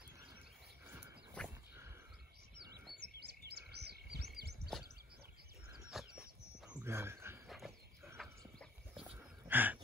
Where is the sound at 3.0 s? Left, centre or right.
Right.